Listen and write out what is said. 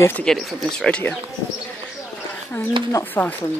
You have to get it from this road here. And not far from